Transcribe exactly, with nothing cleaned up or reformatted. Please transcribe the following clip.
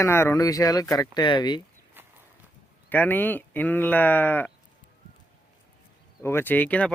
నా రెండు విషయాలు కరెక్టే అవి. కానీ ఇందులో ఒక చేయి కింద.